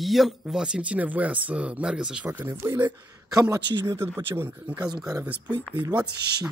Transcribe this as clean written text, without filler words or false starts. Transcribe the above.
El va simți nevoia să meargă să-și facă nevoile cam la 5 minute după ce mănâncă. În cazul în care aveți pui, îi luați și